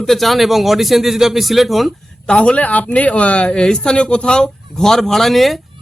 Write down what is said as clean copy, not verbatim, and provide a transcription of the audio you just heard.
করতে চান এবং অডিশন দিয়ে যদি আপনি সিলেক্ট হন, তাহলে আপনি স্থানীয় কোথাও ঘর ভাড়া নিয়ে।